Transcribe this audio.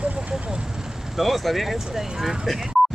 No, está bien eso. Está bien. Sí.